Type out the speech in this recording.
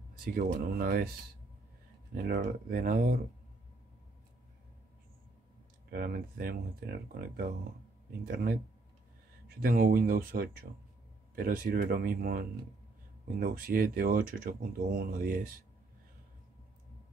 Así que bueno, una vez en el ordenador, claramente tenemos que tener conectado internet. Yo tengo Windows 8, pero sirve lo mismo en Windows 7, 8, 8.1, 10.